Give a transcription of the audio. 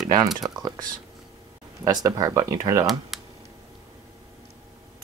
It down until it clicks. That's the power button. You turn it on.